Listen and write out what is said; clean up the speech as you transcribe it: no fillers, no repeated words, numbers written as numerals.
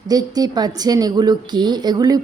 দেখতেই পাচ্ছেন এগুলো কি? এগুলি।